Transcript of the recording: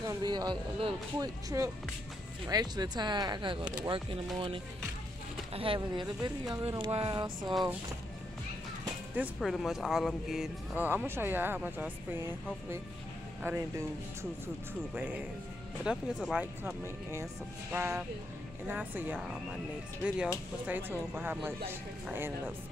Gonna be a little quick trip. I'm actually tired. I gotta go to work in the morning. I haven't did a video in a while, so this is pretty much all I'm getting. I'm gonna show y'all how much I spend. Hopefully, I didn't do too, too, too bad. But don't forget to like, comment, and subscribe. And I'll see y'all on my next video. But stay tuned for how much I ended up spending.